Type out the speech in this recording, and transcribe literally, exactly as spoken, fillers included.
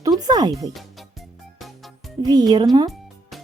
Тут зайвий? Вірно.